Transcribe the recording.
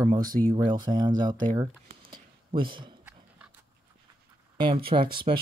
For most of you rail fans out there, with Amtrak